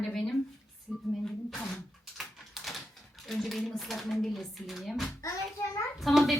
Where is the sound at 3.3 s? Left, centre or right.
Centre.